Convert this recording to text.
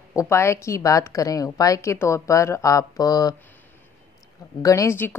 उपाय की बात करें, उपाय के तौर पर आप गणेश जी को।